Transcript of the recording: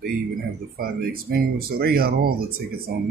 They even have the 5X bingo, so they got all the tickets on.